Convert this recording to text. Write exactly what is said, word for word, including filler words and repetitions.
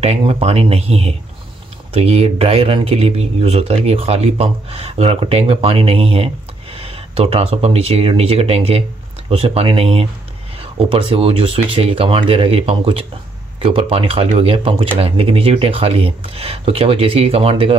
Tank में पानी नहीं है तो ये ड्राई रन के लिए भी यूज़ होता है कि खाली पंप, अगर आपको टैंक में पानी नहीं है तो ट्रांसफर पंप नीचे, जो नीचे का टैंक है उसमें पानी नहीं है, ऊपर से वो जो स्विच है ये कमांड दे रहा है कि पंप कुछ के ऊपर पानी खाली हो गया है, पंप को चलाएं, लेकिन नीचे भी टैंक खाली है, तो क्या होगा, जैसे ही कमांड देगा।